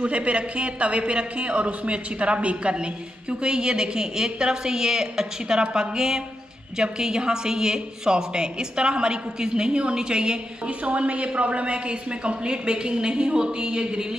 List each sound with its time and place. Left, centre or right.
0.0 s speech: right
10.9 s speech: right